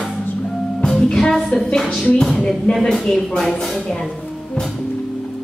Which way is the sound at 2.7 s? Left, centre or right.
Left.